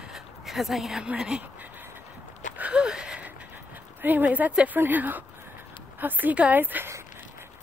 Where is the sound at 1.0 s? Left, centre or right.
Centre.